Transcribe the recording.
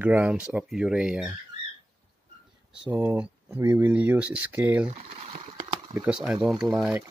Grams of urea. So we will use scale because I don't like